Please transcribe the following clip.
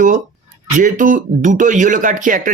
যেহেতু দুটো yellow card খেয়ে একটা।